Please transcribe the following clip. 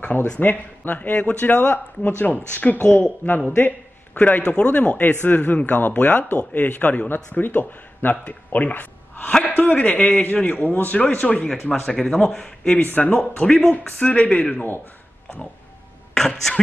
可能ですね。こちらはもちろん蓄光なので、暗いところでも、数分間はぼやっと光るような作りとなっております。はい。というわけで、非常に面白い商品が来ましたけれども、恵比寿さんの飛びボックスレベルのこのかっちょ